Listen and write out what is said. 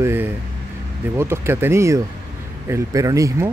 De votos que ha tenido el peronismo.